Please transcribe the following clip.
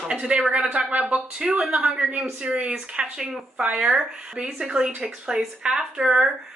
And today we're going to talk about book 2 in the Hunger Games series, Catching Fire. Basically takes place after